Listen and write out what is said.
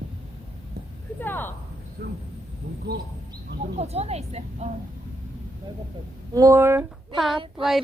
크죠? 벙커 전에 있어요. 홀 파5.